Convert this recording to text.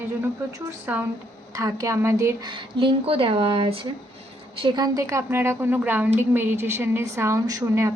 জন্য প্রচুর সাউন্ড থাকে, আমাদের লিঙ্কও দেওয়া আছে, সেখান থেকে আপনারা কোনো গ্রাউন্ডিং মেডিটেশনের সাউন্ড শুনে।